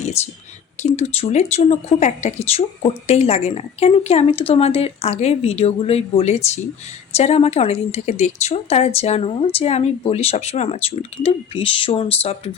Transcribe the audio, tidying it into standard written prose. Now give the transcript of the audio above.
দিয়েছি। কিন্তু চুলের জন্য খুব একটা কিছু করতেই লাগে না, কেন কি আমি তো তোমাদের আগের ভিডিওগুলোই বলেছি, যারা আমাকে অনেকদিন থেকে দেখছো তারা জানো যে আমি বলি সবসময় আমার চুল কিন্তু ভীষণ সফট।